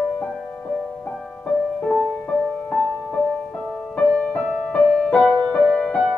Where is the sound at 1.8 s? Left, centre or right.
Centre.